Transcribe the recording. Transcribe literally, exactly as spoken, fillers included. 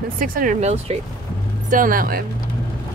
It's six hundred Mill Street. It's down that way.